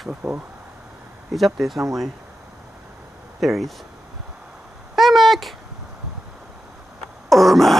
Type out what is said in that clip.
Before. He's up there somewhere. There he is. Ermac! Ermac!